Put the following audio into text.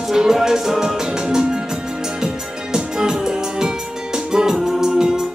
To rise up.